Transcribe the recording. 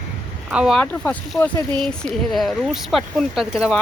ఆ water first పోసేది roots పట్టుకుంటుంది కదా.